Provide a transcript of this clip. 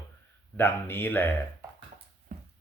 ดังนี้แล